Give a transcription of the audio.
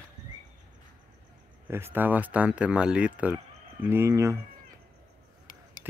Está bastante malito el niño.